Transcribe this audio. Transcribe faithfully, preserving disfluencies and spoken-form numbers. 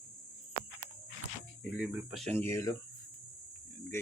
May libre pa siyang yelo. Yan guys.